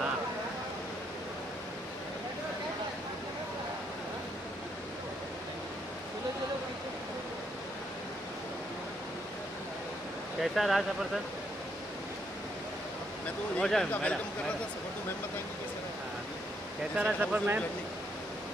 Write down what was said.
कैसा रहा सफ़र सर? मैं तो welcome कर रहा था, सफ़र तो मैम बताएंगे कैसा रहा। कैसा रहा सफ़र मैम?